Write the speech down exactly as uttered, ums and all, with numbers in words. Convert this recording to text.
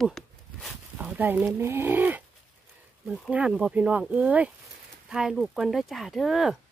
เอาได้แน่แม่ เบิ่งงามบ่พี่น้องเอ้ย ถ่ายรูปก่อนเด้อจ้าเด้อ